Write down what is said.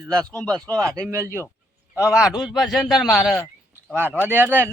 લસકો બસકો વાઢી મેલજો. હવે વાઢવું જ પડશે ને તને મારે વાઢવા દે એટલે.